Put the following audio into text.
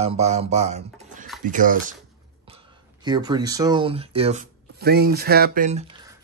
Buy them, buy them. Because here pretty soon, if things happen,